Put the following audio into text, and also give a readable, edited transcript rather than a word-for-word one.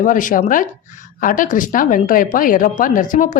Shyamraj, ಆಟ ಕೃಷ್ಣ, ವೆಂಕಟರಾಯಪ್ಪ, ಯರ್ರಪ್ಪ, ನರಸಿಂಹಪ್ಪ.